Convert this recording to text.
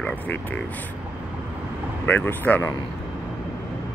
Grafitis. Me gustaron.